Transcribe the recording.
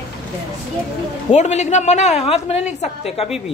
Board में लिखना मना है, हाथ में नहीं लिख सकते कभी भी।